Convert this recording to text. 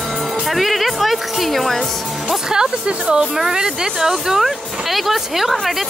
Hebben jullie dit ooit gezien, jongens? Ons geld is dus op, maar we willen dit ook doen. En ik wil dus heel graag naar dit.